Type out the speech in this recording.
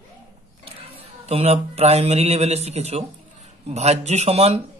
তোমরা প্রাইমারি লেভেলে শিখেছো, ভাজ্য সমান।